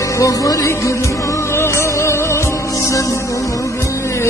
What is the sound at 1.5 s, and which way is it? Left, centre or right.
Music, left.